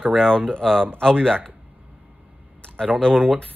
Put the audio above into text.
Around. I'll be back. I don't know in what